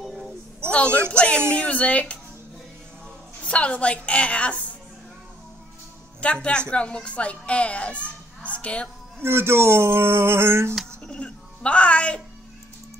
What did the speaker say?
Oh, they're playing music. Sounded like ass. That background looks like ass. Skip. Bye.